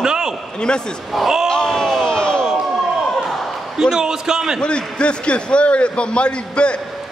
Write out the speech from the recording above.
No! And he misses. Oh! You knew it was coming. What a discus lariat by Mighty Vic.